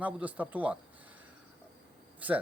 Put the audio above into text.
Вона буде стартувати. Все.